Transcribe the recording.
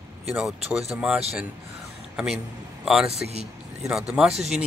You know, towards Dimash. And I mean, honestly, he, you know, Dimash is unique.